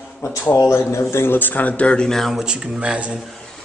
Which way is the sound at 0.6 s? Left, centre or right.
Left.